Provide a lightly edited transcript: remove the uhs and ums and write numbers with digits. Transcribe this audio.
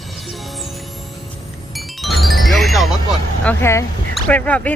เดี๋ยวไปจอดรถก่อน โอเค Red Robin.